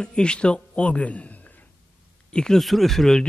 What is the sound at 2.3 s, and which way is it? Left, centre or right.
Speech, centre.